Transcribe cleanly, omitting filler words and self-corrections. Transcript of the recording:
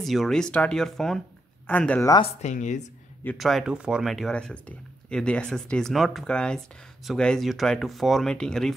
You restart your phone, and the last thing is you try to format your SSD. If the SSD is not recognized, so guys, you try to reformatting.